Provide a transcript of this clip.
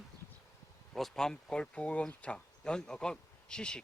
로스팜 골프 연습장, 시식.